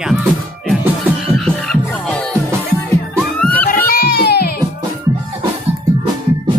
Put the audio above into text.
Ya. Ya. Wow.